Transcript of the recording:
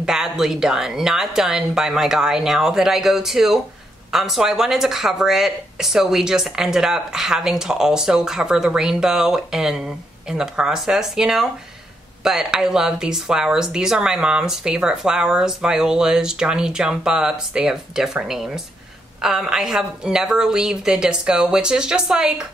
Badly done. Not done by my guy now that I go to. So I wanted to cover it, so we just ended up having to also cover the rainbow in the process, you know? But I love these flowers. These are my mom's favorite flowers, violas, Johnny Jump Ups. They have different names. I have Never Leave the Disco, which is just like